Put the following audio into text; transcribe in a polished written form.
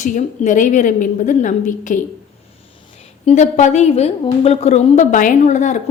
நிறைவேறும் என்பது நம்பிக்கை. இந்த பதிவு உங்களுக்கு ரொம்ப பயனுள்ளதாக இருக்கும்.